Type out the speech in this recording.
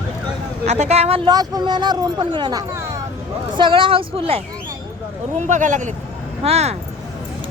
आता काय आम्हाला लॉज पण मिळणार, रूम पण मिळणार, सगळं हाऊसफुल आहे. रूम बघायला लागले. हां.